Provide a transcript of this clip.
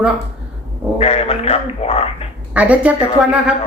เนาะโอ้ เออมันกลับหัว เดี๋ยวเจี๊ยบจะทวนนะครับ